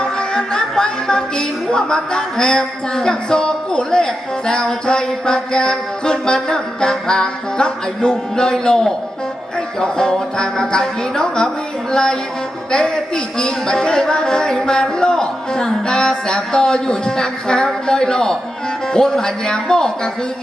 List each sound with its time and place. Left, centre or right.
0.0 s music: centre